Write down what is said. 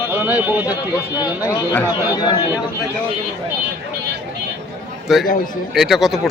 নাই, বড় দেখতে গেছি, বুঝলেন নাই? গরু না থাকার কারণে বড় দেখতে গেছি। তো এটা হইছে। এটা কত?